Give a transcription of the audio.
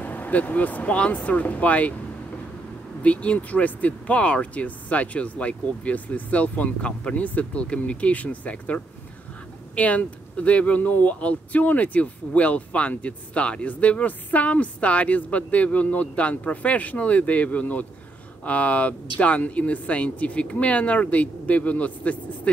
that were sponsored by the interested parties, such as, like, obviously cell phone companies, the telecommunication sector, and there were no alternative well-funded studies. There were some studies, but they were not done professionally, they were not done in a scientific manner, they were not